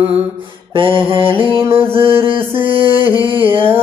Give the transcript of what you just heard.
पहली नजर से ही।